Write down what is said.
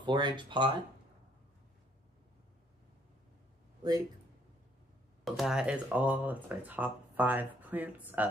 4-inch pot. Like, that is all. That's my top 5 plants.